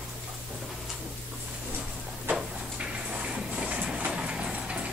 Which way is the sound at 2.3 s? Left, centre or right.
Centre.